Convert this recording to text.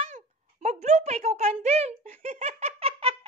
Mag-blow pa ikaw candle.